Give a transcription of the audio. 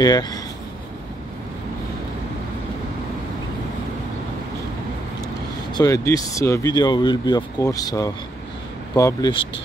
Yeah. So yeah, this video will be of course published.